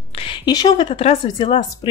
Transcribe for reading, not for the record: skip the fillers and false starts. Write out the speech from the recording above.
Еще в этот раз взяла спрей.